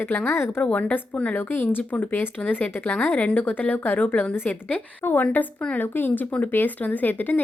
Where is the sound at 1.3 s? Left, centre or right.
Left.